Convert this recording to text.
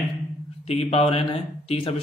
T की power N है, T की।